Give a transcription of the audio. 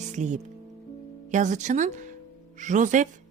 İsləyib. Yazıçının Joseph.